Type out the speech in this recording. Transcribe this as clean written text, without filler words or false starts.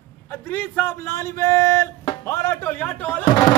ادریس صاحب لال ویل، مارا ڈھولیا ڈھول۔